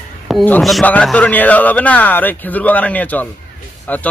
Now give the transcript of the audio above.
চন্দন বাগানে তোর নিয়ে যাওয়া যাবে না, আর ওই খেজুর বাগানে নিয়ে চল। আর।